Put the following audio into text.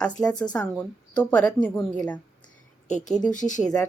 असल्याचं सांगून तो परत निघून गेला. एके दिवशी शेजारच्या.